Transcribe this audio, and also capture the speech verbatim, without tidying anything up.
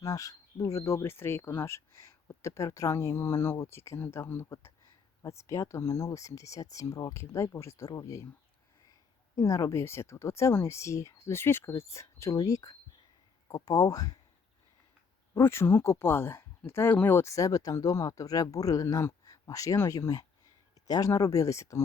Наш дуже добрий стрийко наш. От тепер в травні йому минуло тільки недавно, от двадцять п'ятого минуло сімдесят сім років. Дай Боже здоров'я йому. Він наробився тут. Оце вони всі. Зушвішковець чоловік копав, вручну копали. Не так, як ми от себе там вдома, то вже бурили нам машиною ми. І теж наробилися, тому.